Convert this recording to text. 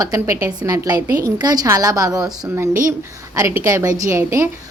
పక్కన పెట్టేసినట్లయితే ఇంకా చాలా బాగా వస్తుందండి అరటికాయ బజ్జీ అయితే.